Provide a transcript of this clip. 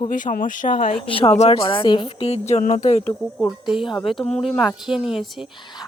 খুবই সমস্যা হয়, কিন্তু সবার সেফটির জন্য তো এটুকু করতেই হবে। তো মুড়ি মাখিয়ে নিয়েছি।